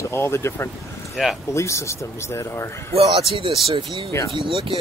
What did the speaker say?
All the different belief systems that are. Well, I'll tell you this. So if you look